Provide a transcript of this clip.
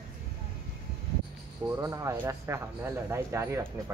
Corona virus સામે લડાઈ જારી रखनी.